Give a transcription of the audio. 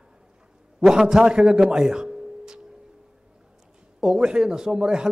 Waxaan taa kaga gamcaya oo wixiina soo maray.